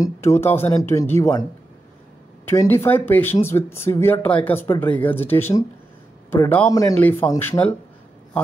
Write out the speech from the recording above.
2021, 25 patients with severe tricuspid regurgitation, predominantly functional,